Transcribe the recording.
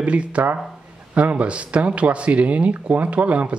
Habilitar ambas, tanto a sirene quanto a lâmpada.